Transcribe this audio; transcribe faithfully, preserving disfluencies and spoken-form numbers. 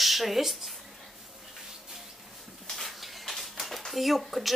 Шесть. Юбка.